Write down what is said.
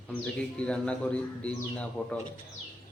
আমি দেখি কি রান্না করি, ডিম না পটল।